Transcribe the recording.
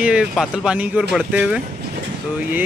ये पातालपानी की ओर बढ़ते हुए तो ये।